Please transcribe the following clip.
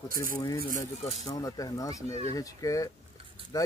Contribuindo na educação, na alternância, né? E a gente quer dar